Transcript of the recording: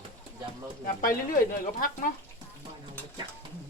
ยำมะฮุ นะไปเรื่อยๆหน่อยก็พักเนาะ